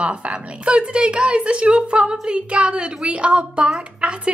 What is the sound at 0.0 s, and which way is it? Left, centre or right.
A woman's voice, right.